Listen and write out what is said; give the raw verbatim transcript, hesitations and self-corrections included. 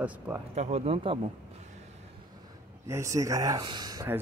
Faz parte. Tá rodando, tá bom. E é isso aí, galera.